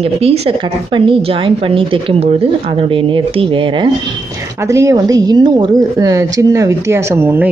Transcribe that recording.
நீங்கள் பீஸை கட் பண்ணி ஜாயின் பண்ணி தைக்கும் பொழுது அதனுடைய நேர்த்தி வேறு. அதுலேயே வந்து இன்னும் ஒரு சின்ன வித்தியாசம் ஒன்று.